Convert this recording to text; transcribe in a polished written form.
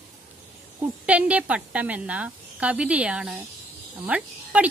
കുട്ടന്റെ പട്ടം എന്ന കവിതയാണ് നമ്മൾ പഠിക്കുന്നത്.